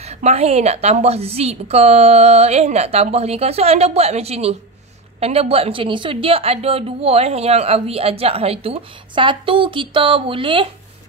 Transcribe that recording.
Mahir nak tambah zip ke, nak tambah ni ke. So anda buat macam ni. Anda buat macam ni. So dia ada dua yang Awi ajak hari tu. Satu kita boleh.